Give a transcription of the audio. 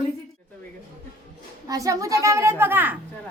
शंभूच्या कॅमेऱ्यात बघा.